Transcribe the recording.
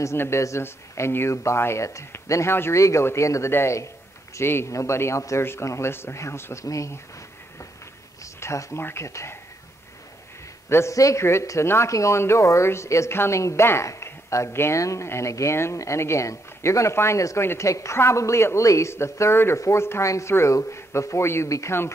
In the business and you buy it. Then how's your ego at the end of the day? Gee, nobody out there is going to list their house with me. It's a tough market. The secret to knocking on doors is coming back again and again and again. You're going to find that it's going to take probably at least the third or fourth time through before you become